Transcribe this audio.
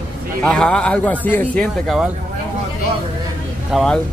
Ajá, algo así se siente, cabal. Cabal.